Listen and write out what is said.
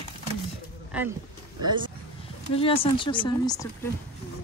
Allez, vas-y. Mets-lui la ceinture, Samy, s'il te plaît.